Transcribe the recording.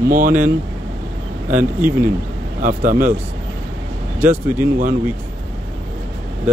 Morning and evening after meals. Just within one week.